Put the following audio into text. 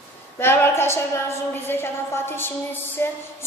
Merhaba arkadaşlar, ben Erzurum Gizli Adam Fatih. Şimdi size